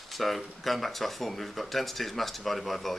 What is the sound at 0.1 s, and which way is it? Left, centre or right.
Speech, centre.